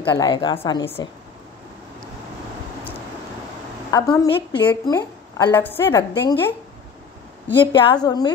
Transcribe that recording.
निकल आएगा आसानी से। अब हम एक प्लेट में अलग से रख देंगे। ये प्याज और मिर्च।